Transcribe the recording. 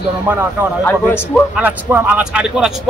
Ndio maana akawa anaweka benchi. Alikuwa anachukua.